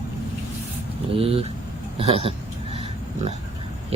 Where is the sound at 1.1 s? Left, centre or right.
Right.